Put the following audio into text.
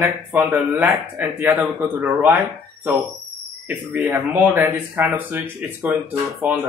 From the left and the other will go to the right. So if we have more than this kind of switch, it's going to form the